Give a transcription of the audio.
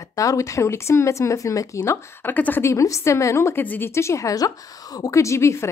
العطار ويطحنوا لك تما تما في الماكينة، راه كتاخديه بنفس ثمنه، ما كتزيدي حتى شي حاجة وكتجيبيه.